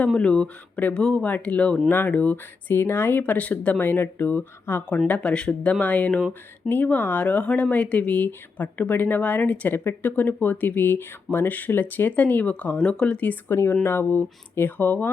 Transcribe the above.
ప్రభువు వాటిలో ఉన్నాడు. సీనాయి పరిశుద్ధమైనట్టు ఆ కొండ పరిశుద్ధమాయెను. నీవు ఆరోహణమైతివి, పట్టుబడిన వారిని చెరపెట్టుకొని పోతివి. మనుష్యుల చేత నీవు కానుకలు తీసుకొని ఉన్నావు. యెహోవా.